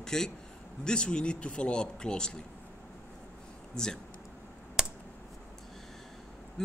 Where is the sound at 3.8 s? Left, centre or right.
Centre.